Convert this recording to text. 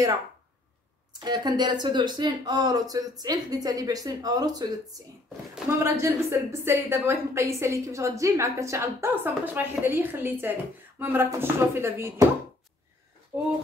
كان دايرة 29 اورو 99، خديتها لي ب 20 اورو 99. المهم راه جا لبستها لي دابا، بغيت نقيسها لي كيفاش غتجي مع كتشعل الضو، صافي مابقاش بغا يحيدها ليا، خليتها لي. المهم راكم شفتوها في la vidéo.